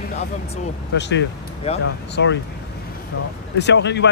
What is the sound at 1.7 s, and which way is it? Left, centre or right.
Speech, left.